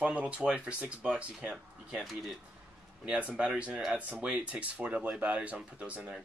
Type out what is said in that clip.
Fun little toy for $6. You can't beat it. When you add some batteries in there, add some weight. It takes 4 AA batteries. I'm gonna put those in there and